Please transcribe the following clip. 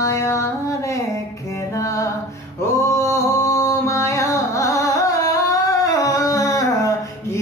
মায়াৰে খেলা, অ মায়া।